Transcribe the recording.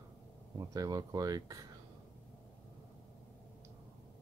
What they look like.